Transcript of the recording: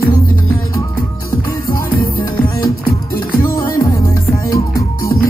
You for the night. It's a different life. With you, I'm by my side. You.